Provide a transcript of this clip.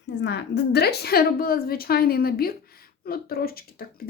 Не знаю. До речі, я робила звичайний набір, ну, трошечки так.